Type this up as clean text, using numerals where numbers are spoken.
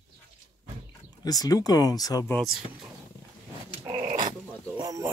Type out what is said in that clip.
Էս լուկը ոնց է բացվում։